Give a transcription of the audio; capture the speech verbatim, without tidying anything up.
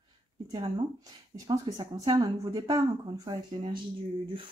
littéralement. Et je pense que ça concerne un nouveau départ, encore une fois, avec l'énergie du, du